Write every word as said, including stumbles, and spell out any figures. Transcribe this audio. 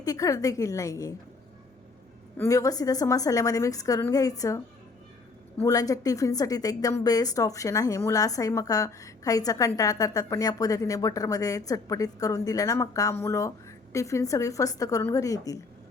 तिखट देखील नाही आहे. व्यवस्थित असं मसाल्यामध्ये मिक्स करून घ्यायचं. मुलांच्या टिफिनसाठी ते एकदम बेस्ट ऑप्शन आहे. मुलं असाही मका खायचा कंटाळा करतात, पण या पद्धतीने बटरमध्ये चटपटीत करून दिलं ना मका, मुलं टिफिन सगळी फस्त करून घरी येतील.